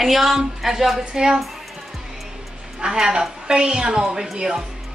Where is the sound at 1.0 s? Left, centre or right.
Right.